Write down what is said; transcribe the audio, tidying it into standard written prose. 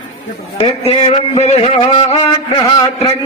ఏవం.